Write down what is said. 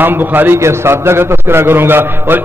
बुखारी के असातिज़ा का तज़किरा करूंगा और।